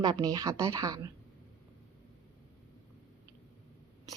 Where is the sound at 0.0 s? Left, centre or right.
Centre.